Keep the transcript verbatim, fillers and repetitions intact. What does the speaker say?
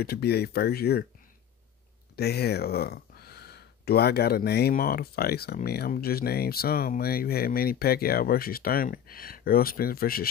To be their first year. They had, uh, do I gotta name all the fights? I mean, I'm just name some, man. You had Manny Pacquiao versus Thurman, Errol Spence versus